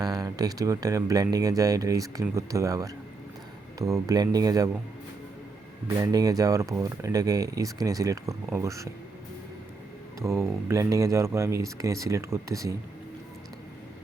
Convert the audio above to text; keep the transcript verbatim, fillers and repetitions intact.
Text ইফেক্টারে ব্লেন্ডিংয়ে যাই, এটা screen করতে হবে আবার। তো ব্লেন্ডিংয়ে যাব, ব্লেন্ডিংয়ে যাওয়ার পর এটাকে স্ক্রিনে সিলেক্ট করব অবশ্যই। তো ব্লেন্ডিংয়ে যাওয়ার পর আমি স্ক্রিনে সিলেক্ট করতেছি।